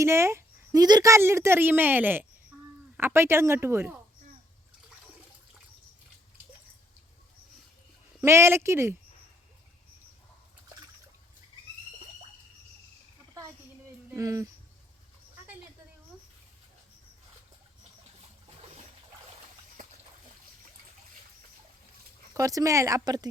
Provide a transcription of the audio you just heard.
നീ ഇതൊരു കല്ലെടുത്ത് എറിയ മേലെ, അപ്പൊ ഇങ്ങോട്ട് പോരും. മേലക്കിട്. കുറച്ച് മേലെ അപ്പുറത്ത്.